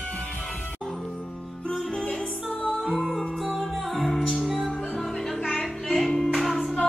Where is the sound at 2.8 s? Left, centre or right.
Centre.